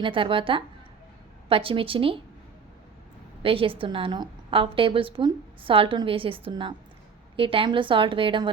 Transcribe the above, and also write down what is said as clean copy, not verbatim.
తర్వాత పచ్చిమిర్చిని వేసేస్తున్నాను. Half table spoon సాల్ట్ను వేసేస్తున్నా. ఈ టైంలో సాల్ట్ వేయడం వల్ల.